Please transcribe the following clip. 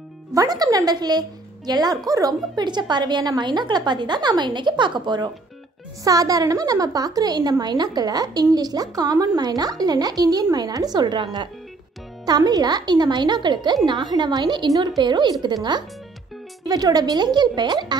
வணக்கம் நண்பர்களே, எல்லாருக்கும் ரொம்ப பிடிச்ச பறவையான மைனாக்களை பற்றி தான் நாம் இன்னைக்கு பார்க்க போகிறோம். சாதாரணமாக நம்ம பார்க்குற இந்த மைனாக்களை இங்கிலீஷில் காமன் மைனா இல்லைன்னா இந்தியன் மைனான்னு சொல்கிறாங்க. தமிழில் இந்த மைனாக்களுக்கு நாகனவாய்னு இன்னொரு பேரும் இருக்குதுங்க. இவற்றோட விலங்கியல் பெயர்.